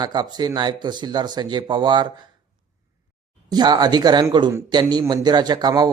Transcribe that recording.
कापसे, नायब तहसीलदार संजय पवार या अधिकाऱ्यांकडून त्यांनी मंदिराच्या कामाबाबत.